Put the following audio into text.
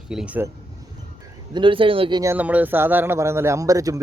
Feelings. ഇതിന്റെ ഒരു side നോക്കി കഴിഞ്ഞാൽ നമ്മൾ സാധാരണ പറയുന്ന പോലെ അമ്പരചുംബി.